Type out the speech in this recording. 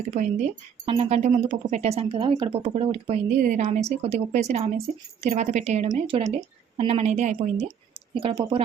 ఉడికిపోయింది. అన్నం కంటే ముందు పప్పు పెట్టేశాను కదా, ఇక్కడ పప్పు కూడా ఉడికిపోయింది. ఇది రామేసి కొద్దిగా ఉప్పేసి రామేసి తర్వాత పెట్టేయడమే. చూడండి, అన్నం అనేది అయిపోయింది. ఇక్కడ పప్పు.